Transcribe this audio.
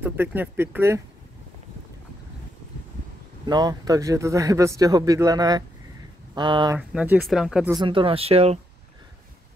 To pěkně v pytli. No, takže to tady prostě obydlené. A na těch stránkách, co jsem to našel,